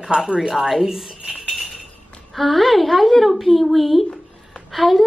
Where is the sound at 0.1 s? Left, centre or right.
Right.